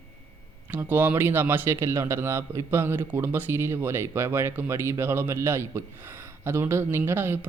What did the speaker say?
കോമഡിയും തമാശയൊക്കെ എല്ലാം ഉണ്ടായിരുന്നു. ഇപ്പോൾ അങ്ങൊരു കുടുംബ സീരിയൽ പോലെ ഇപ്പോൾ വഴക്കും അടിയും ബഹളവും എല്ലാം ആയിപ്പോയി. അതുകൊണ്ട് നിങ്ങളുടെ.